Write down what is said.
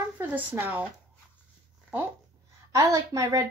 For the snow. Oh, I like my red.